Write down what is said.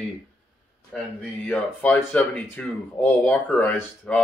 And the 572 all Walkerized.